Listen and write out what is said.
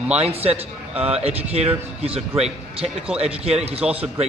Mindset educator. He's a great technical educator. He's also a great